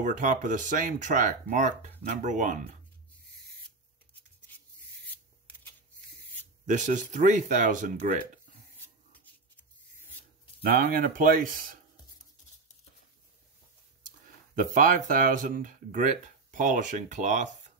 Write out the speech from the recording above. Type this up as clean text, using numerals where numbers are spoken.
Over top of the same track marked number 1. This is 3000 grit. Now I'm going to place the 5000 grit polishing cloth.